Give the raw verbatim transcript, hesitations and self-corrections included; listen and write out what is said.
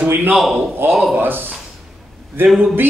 We know, all of us, there will be.